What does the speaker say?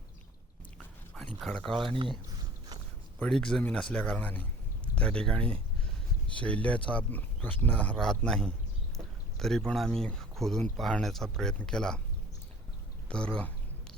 आणि खडकाळ आणि पडीक जमीन असल्याकारणाने त्या ठिकाणी शैल्याचा प्रश्न राहत नाही. तरी पण आम्ही खोदून पाहण्याचा प्रयत्न केला तर.